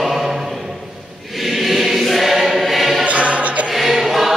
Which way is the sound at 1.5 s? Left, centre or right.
Centre.